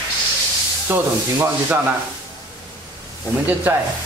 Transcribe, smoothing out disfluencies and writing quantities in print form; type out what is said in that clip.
这种情况之下呢，我们就在。